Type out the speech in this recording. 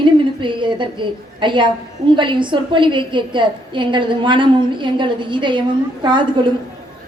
மினுமினுப்பு எதற்கு ஐயா? உங்களின் சொற்பொழிவை கேட்க எங்களது மனமும் எங்களது இதயமும் காதுகளும்.